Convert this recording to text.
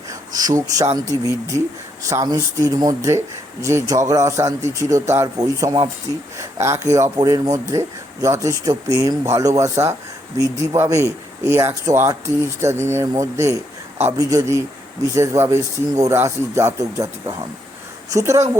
সুখ শান্তি বৃদ্ধি, স্বামী স্ত্রীর মধ্যে যে ঝগড়া অশান্তি ছিল তার পরিসমাপ্তি, একে অপরের মধ্যে যথেষ্ট প্রেম ভালোবাসা বৃদ্ধি পাবে এই 138টা দিনের মধ্যে আপনি যদি বিশেষভাবে সিংহ রাশির জাতক জাতিকা হন। সুতরাং।